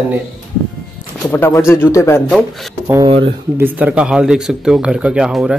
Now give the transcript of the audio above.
तो फटाफट से जूते पहनता हूँ। और बिस्तर का हाल देख सकते हो, घर का क्या हो रहा है।